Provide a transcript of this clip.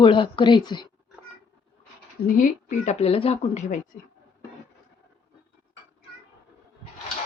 गोळा करायचं आहे आणि हे पीठ आपल्याला झाकून ठेवायचं आहे.